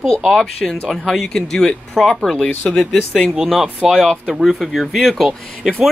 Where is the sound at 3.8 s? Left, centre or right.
Centre.